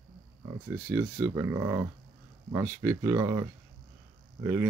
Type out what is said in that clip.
Of this YouTube and how much people are really.